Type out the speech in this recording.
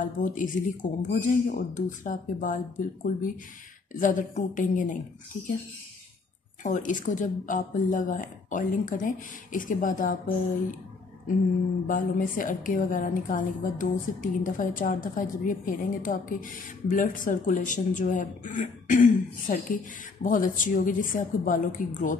बहुत easily comb हो जाएंगे और दूसरा आपके बाल बिल्कुल भी ज़्यादा टूटेंगे नहीं, ठीक है। और इसको जब आप लगाएं, ऑयलिंग करें, इसके बाद आप बालों में से अरके वगैरह निकालने के बाद 2 से 3 दफ़ा या 4 दफ़ा जब ये फेरेंगे तो आपकी ब्लड सर्कुलेशन जो है सर की बहुत अच्छी होगी, जिससे आपके बालों की ग्रोथ।